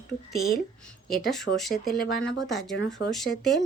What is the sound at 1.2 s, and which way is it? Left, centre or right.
Speech, centre.